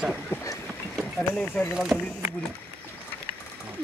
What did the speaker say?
Aɗa andi feere lango leydi ɗiɗi ɓuuri.